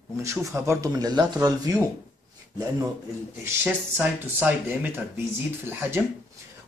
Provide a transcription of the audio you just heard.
وبنشوفها برضو من ال lateral view، لأنه ال chest side to side diameter بيزيد في الحجم.